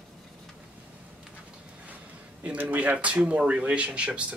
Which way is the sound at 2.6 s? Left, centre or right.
Right.